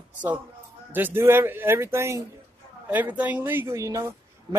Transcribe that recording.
So just do everything legal, you know.